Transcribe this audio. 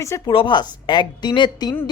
পূর্বাভাস, একদিনে 3।